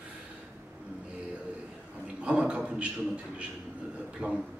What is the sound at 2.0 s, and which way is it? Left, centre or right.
Speech, centre.